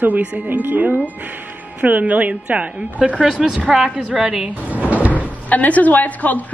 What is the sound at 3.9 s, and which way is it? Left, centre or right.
Speech, right.